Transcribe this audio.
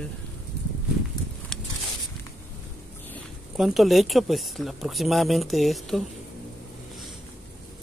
¿Cuánto le echo? Pues aproximadamente esto.